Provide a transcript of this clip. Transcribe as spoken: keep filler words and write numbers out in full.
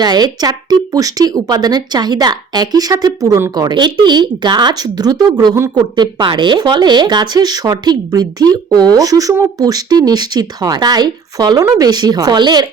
চারটি পুষ্টি উপাদানের চাহিদা একই সাথে পূরণ করে। এটি গাছ দ্রুত গ্রহণ করতে পারে, ফলে গাছের সঠিক বৃদ্ধি ও সুষম পুষ্টি নিশ্চিত হয়, তাই ফলনও বেশি হয়। ফলের।